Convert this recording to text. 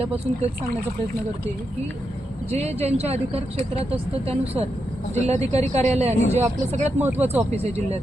पासून तेच सांगण्याचा प्रयत्न करते की जे ज्यांच्या अधिकार क्षेत्रात असतं त्यानुसार जिल्हाधिकारी कार्यालयाने, जे आपलं सगळ्यात महत्त्वाचं ऑफिस आहे जिल्ह्यात.